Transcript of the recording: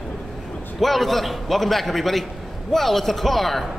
Well, welcome back, everybody. Well, it's a car.